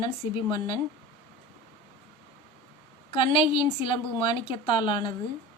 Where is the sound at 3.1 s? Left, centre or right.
Centre.